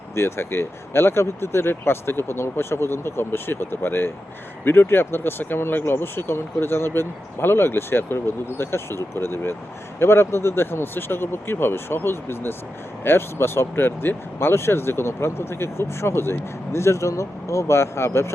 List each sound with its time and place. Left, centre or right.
0.1 s speech: left